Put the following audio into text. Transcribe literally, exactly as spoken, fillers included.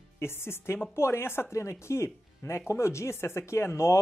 esse sistema. Porém, essa trena aqui, né, como eu disse, essa aqui é nova.